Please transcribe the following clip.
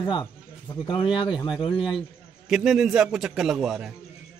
साहब सबकी कॉलोनी आ गई, हमारी कॉलोनी आई। कितने दिन से आपको चक्कर लगवा रहे हैं?